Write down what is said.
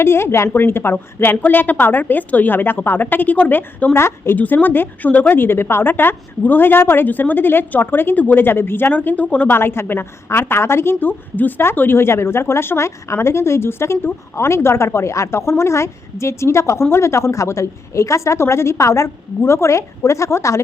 দিয়ে গ্রাইন্ড করে নিতে পারো। গ্রাইন্ড করলে একটা পাউডার পেস্ট তৈরি হবে। দেখো পাউডারটাকে কী করবে তোমরা এই জুসের মধ্যে সুন্দর করে দিয়ে দেবে। পাউডারটা গুঁড়ো হয়ে যাওয়ার পরে জুসের মধ্যে দিলে চট করে কিন্তু গলে যাবে, ভিজানোর কিন্তু কোনো বালাই থাকবে না, আর তাড়াতাড়ি কিন্তু জুসটা তৈরি হয়ে যাবে। রোজার খোলার সময় আমাদের কিন্তু এই জুসটা কিন্তু অনেক দরকার পড়ে, আর তখন মনে হয় যে চিনিটা কখন গলবে তখন খাবো। তাই এই কাজটা তোমরা যদি পাউডার গুঁড়ো করে করে থাকো তাহলে।